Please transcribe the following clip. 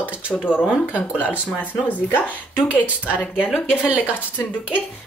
አውጥቼው ዶሮውን ከእንቁላል ውስጥ ማለት ነው። እዚህ ጋር ዱቄት ውስጥ አድርጌያለሁ። የፈለጋችሁትን ዱቄት።